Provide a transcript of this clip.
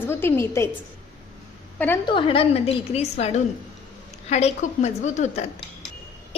मजबूती मिळतेच, परंतु हाडांमधील ग्रीस वाढून हाडे खूप मजबूत होतात.